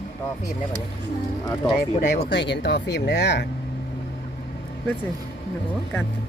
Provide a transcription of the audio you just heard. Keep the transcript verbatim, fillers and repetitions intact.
ต่อฟิล์มได้บ่นี้ อ่าต่อฟิล์ม ผู้ใดผู้ใดบ่เคยเห็นต่อฟิล์มเด้อ รู้สึกโหการ